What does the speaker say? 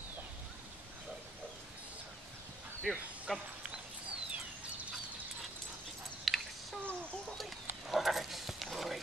Here, come.